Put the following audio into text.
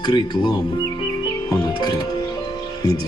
Открыть лому, он открыт. Не.